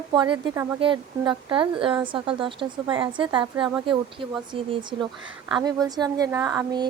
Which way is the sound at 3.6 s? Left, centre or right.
Centre.